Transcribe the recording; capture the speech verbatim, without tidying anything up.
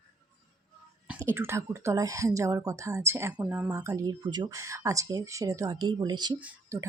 একটু ঠাকুরতলায় যাওয়ার কথা আছে এখন, মা কালীর পুজো আজকে, সেটা তো আগেই বলেছি। তো।